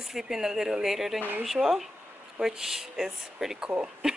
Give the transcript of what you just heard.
Sleeping a little later than usual, which is pretty cool.